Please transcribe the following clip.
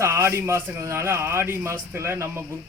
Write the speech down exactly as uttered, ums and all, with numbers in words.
ஆடி மாதங்கிறதுனால ஆடி மாதத்தில் நம்ம குரு.